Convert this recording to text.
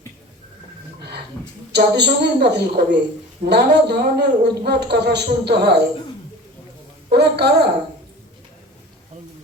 জাতীয় সঙ্গীত বাতিল করবে, নানা ধরনের উদ্ভট কথা শুনতে হয়। ওরা কারা?